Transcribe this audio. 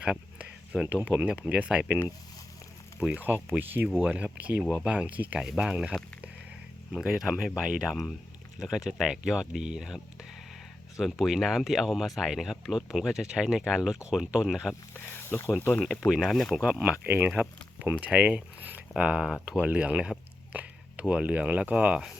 ครับ ส่วนตัวผมเนี่ยผมจะใส่เป็น ปุ๋ยคอกปุ๋ยขี้วัวนะครับ ขี้วัวบ้างขี้ไก่บ้างนะครับ มันก็จะทำให้ใบดำแล้วก็จะแตกยอดดีนะครับ ส่วนปุ๋ยน้ำที่เอามาใส่นะครับลดผมก็จะใช้ในการลดโคนต้นนะครับ ลดโคนต้นไอ้ปุ๋ยน้ำเนี่ยผมก็หมักเองนะครับ ผมใช้ ถั่วเหลืองนะครับ ถั่วเหลืองแล้วก็